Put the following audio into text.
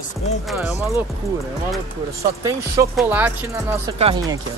Compras. Ah, é uma loucura, é uma loucura. Só tem chocolate na nossa carrinha aqui.